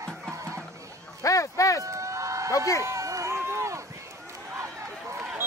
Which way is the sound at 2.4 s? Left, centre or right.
Left.